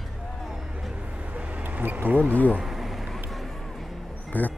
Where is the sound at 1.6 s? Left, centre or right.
Right.